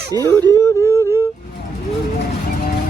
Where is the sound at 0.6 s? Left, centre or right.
Centre.